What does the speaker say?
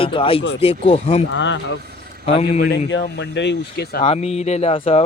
Guys, देखो हम हाँ, हम आगे बढ़ेंगे हम मंडळी उसके साथ. आम्ही इलेले असा.